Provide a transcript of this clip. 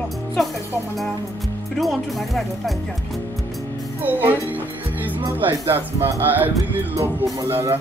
Sọ̀fẹ̀ fọmọlára mọ́. You don't want to marry my daughter again, abi? Oh, it's not like that, ma. I really love Omolara.